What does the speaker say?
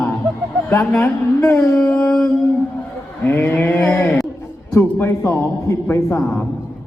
ดังนั้นหนึ่ง เอ ถูกไปสองผิดไปสาม